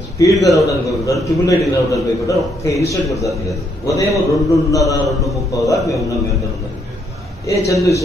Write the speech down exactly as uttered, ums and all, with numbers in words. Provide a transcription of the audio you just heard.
స్పీడ్గా రావడానికి భయపడ్డారు, ట్రిపుల్ రైడింగ్ రావడానికి భయపడ్డారు. ఒక్క ఇన్సిడెంట్ కూడా జరగలేదు. ఉదయం రెండున్నర రెండు ముప్పై దాకా మేము ఉన్నాం. మేము ఏ చందు.